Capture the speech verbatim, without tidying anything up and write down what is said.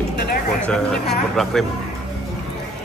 It's a Product cream.